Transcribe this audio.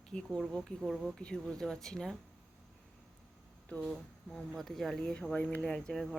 কী করব কি করব কিছুই বুঝতে পারছি না। তো মোমবাতি জ্বালিয়ে সবাই মিলে এক জায়গায় ঘর।